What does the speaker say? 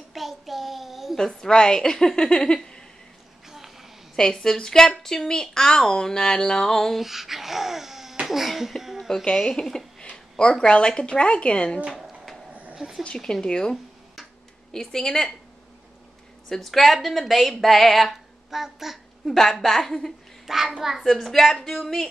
Baby. That's right. Say, subscribe to me all night long. Okay. Or growl like a dragon. That's what you can do. You singing it? Subscribe to me, baby. Bye-bye. Bye-bye. Bye-bye. Subscribe to me.